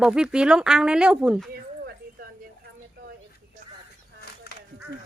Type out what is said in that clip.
บอกพี่ปีลงอ่างในเร็วพุ่น สวัสดีตอนเย็นค่ะแม่ต้อย FC กระต่ายทุกท่านก็จะ